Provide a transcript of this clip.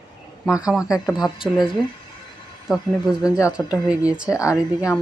মাখা মাখা একটা ভাব চলে আসবে, তখনই বুঝবেন যে আচারটা হয়ে গিয়েছে। আর এদিকে।